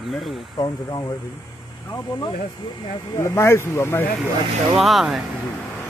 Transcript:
में वो कौन सा गांव है भाई? गाँव बोलो। महेशुआ। महेशुआ। अच्छा, वहाँ है। जी।